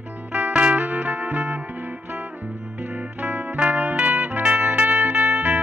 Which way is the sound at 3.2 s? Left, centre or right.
Right.